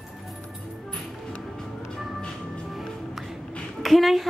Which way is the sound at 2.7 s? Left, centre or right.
Centre.